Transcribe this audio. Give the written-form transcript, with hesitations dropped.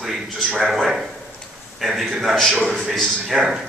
Just ran away, and they could not show their faces again.